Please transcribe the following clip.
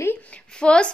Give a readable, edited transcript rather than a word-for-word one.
First.